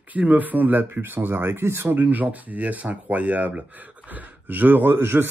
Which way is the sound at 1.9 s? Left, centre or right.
Right.